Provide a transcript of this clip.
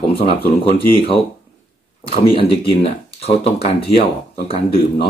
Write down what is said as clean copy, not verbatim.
ผมสนับสนุนคนที่เขามีอันจะกินน่ะเขาต้องการเที่ยวต้องการดื่มเนาะ